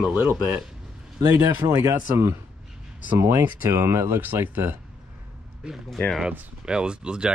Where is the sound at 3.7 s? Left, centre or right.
Right.